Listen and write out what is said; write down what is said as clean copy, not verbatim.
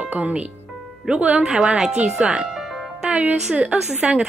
公里。如果用台湾来计算，大约是23个。